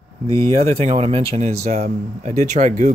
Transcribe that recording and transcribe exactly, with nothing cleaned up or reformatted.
The other thing I want to mention is um, I did try Google.